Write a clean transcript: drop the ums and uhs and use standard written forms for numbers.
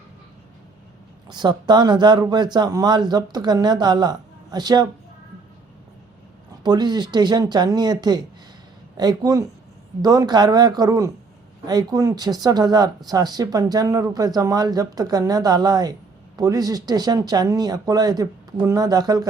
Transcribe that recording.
57,000 रुपयाचा माल जप्त करण्यात आला. अशा पोलीस स्टेशन चान्नी येथे एकूण दोन कारवाया करून एकूण 66,795 रुपयाचा माल जप्त करण्यात आला आहे. पोलीस स्टेशन चान्नी, अकोला येथे गुन्हा दाखल.